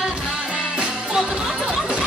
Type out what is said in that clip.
もっともっと。